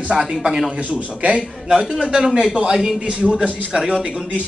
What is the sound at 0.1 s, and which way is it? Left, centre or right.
Speech, centre.